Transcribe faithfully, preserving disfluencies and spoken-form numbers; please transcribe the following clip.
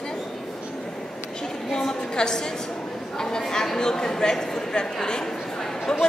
She could warm up the custard and then add milk and bread for the bread pudding. But what